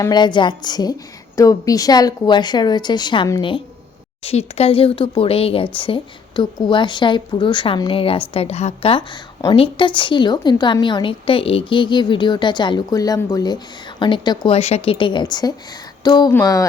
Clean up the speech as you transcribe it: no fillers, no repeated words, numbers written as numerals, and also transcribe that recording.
আমরা যাচ্ছি, তো বিশাল কুয়াশা রয়েছে সামনে। শীতকাল যেহেতু পড়েই গেছে, তো কুয়াশায় পুরো সামনের রাস্তা ঢাকা অনেকটা ছিল, কিন্তু আমি অনেকটা এগিয়ে গিয়ে ভিডিওটা চালু করলাম বলে অনেকটা কুয়াশা কেটে গেছে। তো।